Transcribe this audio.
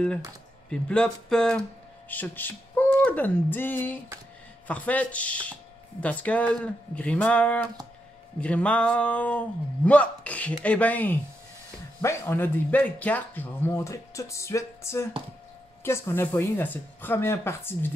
Piplup, Shochipo, Dundee, Farfetch, Duskull, Grimer, Grimard, Mock. Eh ben, on a des belles cartes. Je vais vous montrer tout de suite qu'est-ce qu'on a pogné dans cette première partie de vidéo.